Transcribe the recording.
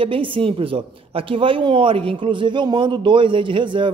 É bem simples, ó. Aqui vai um O-ring, inclusive eu mando dois aí de reserva.